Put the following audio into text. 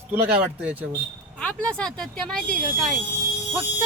तुला काय वाटतं याच्यावर? आपलं सातत्य माहिती आहे का काय? फक्त.